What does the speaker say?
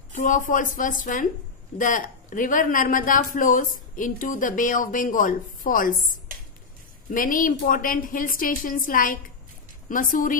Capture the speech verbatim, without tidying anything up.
True or false? First one, the river Narmada flows into the Bay of Bengal. False. Many important hill stations like Mussoorie.